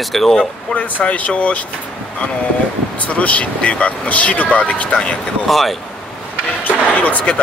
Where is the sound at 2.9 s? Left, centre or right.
Left.